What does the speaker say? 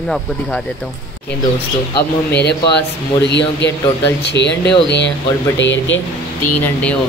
मैं आपको दिखा देता हूँ। दोस्तों अब मेरे पास मुर्गियों के टोटल 6 अंडे हो गए हैं और बटेर के 3 अंडे हो।